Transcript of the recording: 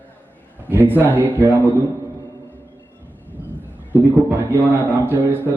घ्यायचं आहे खेळामधून. तुम्ही खूप भाग्यवान आहात. आमच्या वेळेस तर.